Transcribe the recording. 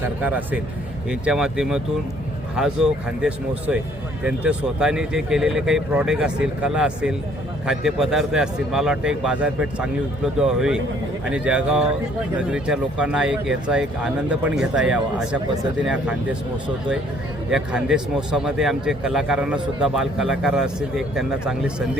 सरकार असेल, यांच्या माध्यमातून हा जो खानदेश महोत्सव आहे, त्यांच्या स्वतःने जे केलेले काही प्रॉडक्ट असतील, कला असेल, खाद्यपदार्थ असतील, मला वाटतं एक बाजारपेठ चांगली उपलब्ध व्हावी आणि जळगाव नगरीच्या लोकांना एक याचा एक आनंद पण घेता यावा, अशा पद्धतीने हा खानदेश महोत्सव होतो आहे. या खानदेश महोत्सवामध्ये आमचे कलाकारांनासुद्धा, बालकलाकार असतील, एक त्यांना चांगली संधी.